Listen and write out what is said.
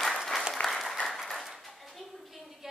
I think we came together.